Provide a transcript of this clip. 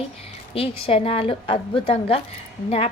ఈ క్షణాలు అద్భుతంగా.